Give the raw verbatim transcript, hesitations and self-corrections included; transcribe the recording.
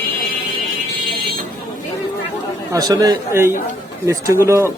আসলে এই মিষ্টিগুলো।